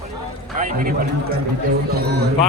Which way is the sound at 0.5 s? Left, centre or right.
Right.